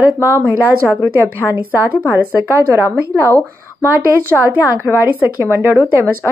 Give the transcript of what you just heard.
ભારતમાં મહિલા જાગૃતિ અભિયાનની સાથે ભારત સરકાર દ્વારા મહિલાઓ માટે ચાલતી આંગણવાડી સખી મંડળો તેમજ